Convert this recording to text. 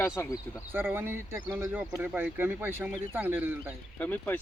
काय सांगू इच्छिता? सर्वांनी ही टेक्नॉलॉजी वापरली पाहिजे. कमी पैशामध्ये चांगले रिझल्ट आहे. कमी पैसे.